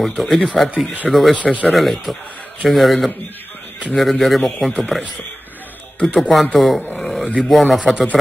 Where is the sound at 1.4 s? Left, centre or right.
Right.